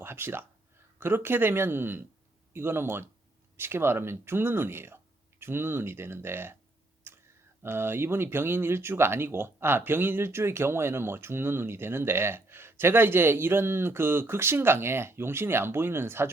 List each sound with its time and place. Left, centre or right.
0.0 s speech: right
7.1 s a sound: right
7.6 s speech: right